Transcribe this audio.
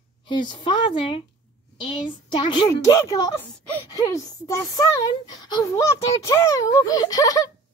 His father is Dr. Giggles, who's the son of Walter too.